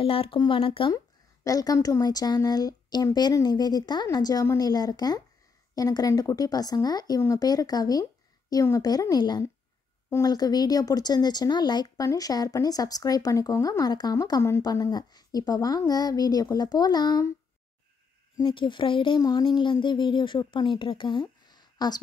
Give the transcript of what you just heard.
எல்லாருக்கும் வணக்கம். Welcome to my channel. என் பேர் நிவேதிதா. நான் ஜெர்மனியில் இருக்கேன். எனக்கு ரெண்டு குட்டி பசங்க. இவங்க பேர் கவின், இவங்க பேர் நிலன். உங்களுக்கு வீடியோ பிடிச்சிருந்துச்சுன்னா லைக் பண்ணி, ஷேர் பண்ணி, சப்ஸ்கிரைப் பண்ணிக்கோங்க. மறக்காமல் கமெண்ட் பண்ணுங்கள். இப்போ வாங்க வீடியோக்குள்ளே போகலாம். இன்றைக்கி ஃப்ரைடே மார்னிங்லேருந்து வீடியோ ஷூட் பண்ணிகிட்ருக்கேன்.